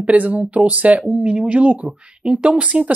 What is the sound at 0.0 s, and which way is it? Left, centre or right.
Speech, right.